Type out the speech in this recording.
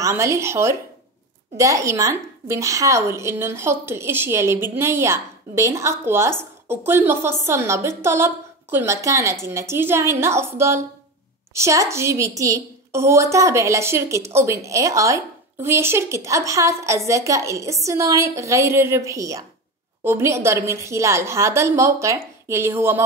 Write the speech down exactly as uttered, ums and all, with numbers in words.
العمل الحر. دائما بنحاول إنه نحط الإشي اللي بدنا إياه بين أقواس، وكل ما فصلنا بالطلب كل ما كانت النتيجة عنا أفضل. ChatGPT هو تابع لشركة OpenAI، وهي شركة أبحاث الذكاء الاصطناعي غير الربحية، وبنقدر من خلال هذا الموقع يلي هو.